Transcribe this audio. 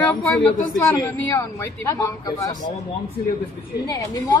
Nemam pojma, to stvarno nije on moj tip momka baš. Ovo momci ili obezbeđenje? Ne, ni momci.